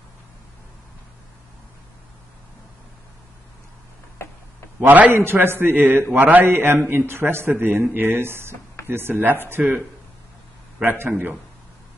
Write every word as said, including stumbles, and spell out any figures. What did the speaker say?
What I interested in, what I am interested in is this left rectangle.